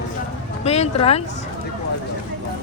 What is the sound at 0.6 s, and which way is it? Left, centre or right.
Speech, centre.